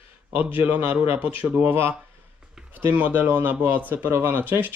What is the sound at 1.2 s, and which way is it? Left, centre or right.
Speech, right.